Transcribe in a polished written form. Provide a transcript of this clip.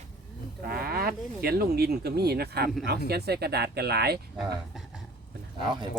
ปาดเขียนลงดินก็มีนะครับ เอาเขียนใส่กระดาษกันหลาย เอาให้